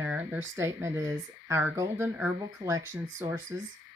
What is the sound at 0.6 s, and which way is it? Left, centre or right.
Speech, centre.